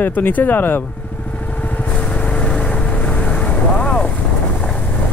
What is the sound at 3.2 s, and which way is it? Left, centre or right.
Vehicle, centre.